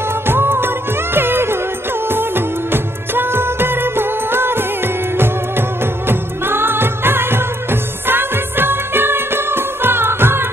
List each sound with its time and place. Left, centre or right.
0.3 s music: right
2.0 s music of bollywood: right